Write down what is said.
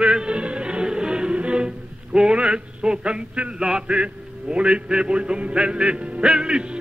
Con esso cancellate, volete voi donzelle, bellissime.